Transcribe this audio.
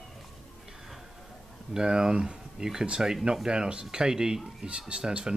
Down, you could say knockdown, or KD stands for